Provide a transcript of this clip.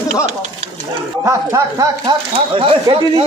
থাক থাক থাক থাক থাক।